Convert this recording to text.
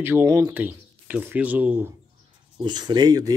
De ontem que eu fiz os freios dele.